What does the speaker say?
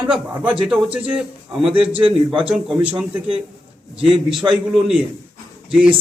আমরা বারবার যেটা হচ্ছে যে আমাদের যে নির্বাচন কমিশন থেকে যে বিষয়গুলো নিয়ে যে।